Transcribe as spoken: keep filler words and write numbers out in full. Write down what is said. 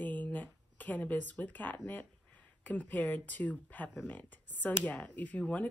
Cannabis with catnip compared to peppermint. So yeah, if you want to